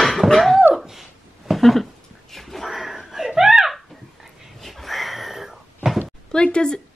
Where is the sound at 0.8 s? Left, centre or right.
Centre.